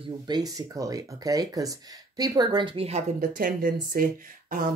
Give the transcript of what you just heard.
You basically, okay? Because people are going to be having the tendency